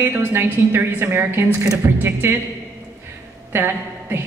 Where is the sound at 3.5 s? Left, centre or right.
Right.